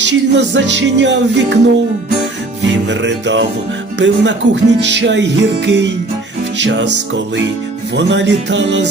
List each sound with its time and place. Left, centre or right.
0.0 s music: right
2.9 s music: right